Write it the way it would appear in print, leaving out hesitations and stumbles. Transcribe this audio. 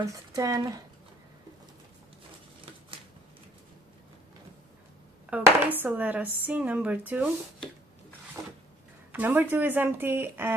10. Okay, so let us see number 2. Number 2 is empty.